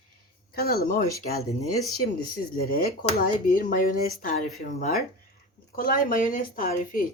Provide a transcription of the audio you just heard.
Kanalıma hoş geldiniz. Şimdi sizlere kolay bir mayonez tarifim var. Kolay mayonez tarifi.